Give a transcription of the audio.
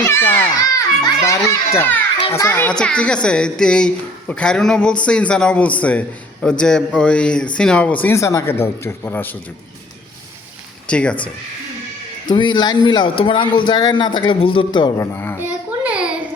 বাড়িটা। আচ্ছা আচ্ছা, ঠিক আছে। এই খায়রুনও বলছে, ইনসানাও বলছে, ও যে ওই সিনহাও বলছে। ইনসানাকে দাও একটু পড়ার সুযোগ। ঠিক আছে, তুমি লাইন মিলাও, তোমার আঙ্গুল জায়গায় না থাকলে ভুল ধরতে পারবে না। হ্যাঁ। কোনে?